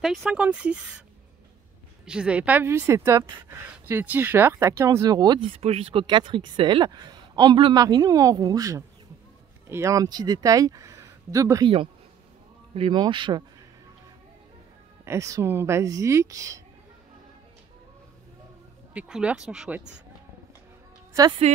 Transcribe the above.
Taille 56. Je les avais pas vus, ces tops. J'ai des t-shirts à 15 €, dispo jusqu'au 4XL, en bleu marine ou en rouge. Et il y a un petit détail de brillant. Les manches, elles sont basiques. Les couleurs sont chouettes. Ça, c'est